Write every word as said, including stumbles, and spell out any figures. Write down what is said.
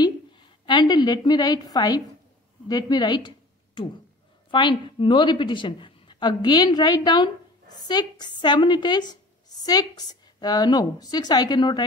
And let me write five, let me write two. Fine, no repetition. Again write down six, seven it is six, uh, no, six I cannot write.